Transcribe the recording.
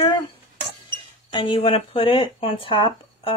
And you want to put it on top.